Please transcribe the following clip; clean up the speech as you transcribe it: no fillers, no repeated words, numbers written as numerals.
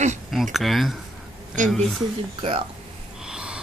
Okay. And this is a girl.